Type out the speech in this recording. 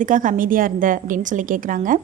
எதுக்காக அமைதியாக இருந்த அப்படின்னு சொல்லி கேட்குறாங்க.